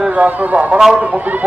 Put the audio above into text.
రాష్ట్రంలో అమరావతి ముందుకు.